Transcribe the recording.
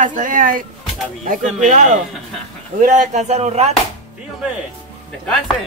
Está bien, ahí. Ahí con cuidado. Voy a ir a descansar un rato. Sí, hombre. Descanse.